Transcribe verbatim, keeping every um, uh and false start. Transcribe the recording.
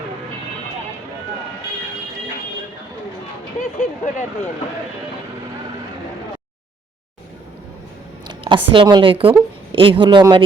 করে দিন। আসসালামু আলাইকুম। এই হলো আমার।